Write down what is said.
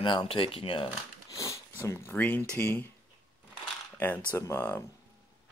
Now I'm taking some green tea and some.